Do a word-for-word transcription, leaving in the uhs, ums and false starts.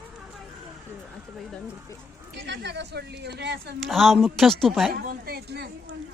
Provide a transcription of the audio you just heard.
हा मुख्य स्तूप आहे.